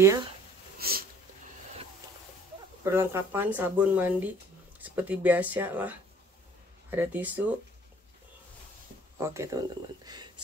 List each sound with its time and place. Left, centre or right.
0.7 s sniff: right
2.8 s speech: centre
9.2 s speech: centre